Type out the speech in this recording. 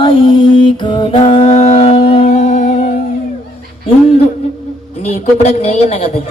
ಗುಣ ಇಂದು ನೀ ಬಿಡಕ್ ಏನಾಗತೈತಿ?